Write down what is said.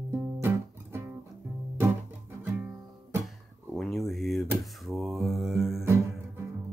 When you were here before.